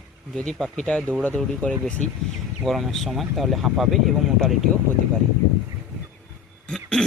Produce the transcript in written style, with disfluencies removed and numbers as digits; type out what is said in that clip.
যদি পাখিটা দৌড়াদৌড়ি করে বেশি গরমের সময়, তাহলে হাঁপাবে এবং মোর্টালিটিও হতে পারে।